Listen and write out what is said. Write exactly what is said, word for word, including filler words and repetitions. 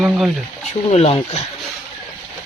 শুকনো লঙ্কা।